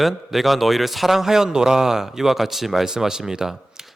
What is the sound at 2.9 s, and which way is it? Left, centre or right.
Speech, centre.